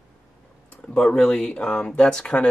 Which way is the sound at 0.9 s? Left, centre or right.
Centre.